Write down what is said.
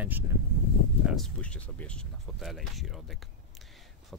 Ręcznym. Teraz spójrzcie sobie jeszcze na fotele i środek.